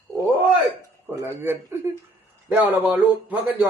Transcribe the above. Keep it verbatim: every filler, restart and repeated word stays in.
โอ้ยคนละเงิน แล้วเราบอกลูกพักกันหยอด